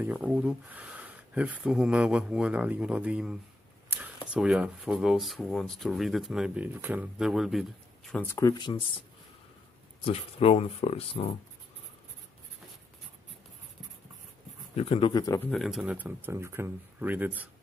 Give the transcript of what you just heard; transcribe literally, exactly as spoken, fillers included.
يؤوده حفظهما وهو العلي العظيم. So yeah, for those who want to read it, maybe you can, there will be transcriptions. The throne verse, no? You can look it up in the internet and then you can read it.